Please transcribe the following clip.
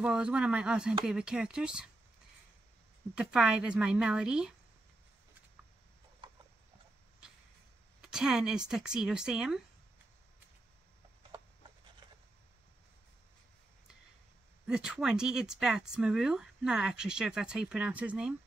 Well as one of my all-time favorite characters. The 5 is my Melody. The 10 is Tuxedo Sam. The 20, it's Badtz-Maru. Not actually sure if that's how you pronounce his name.